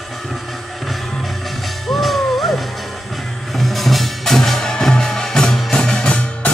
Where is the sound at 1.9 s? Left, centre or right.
Centre.